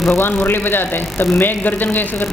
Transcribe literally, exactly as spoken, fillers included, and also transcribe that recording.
भगवान मुरली बजाते हैं तब मेघ गर्जन कैसे करते?